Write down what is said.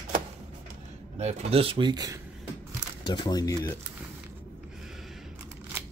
And after this week, definitely need it.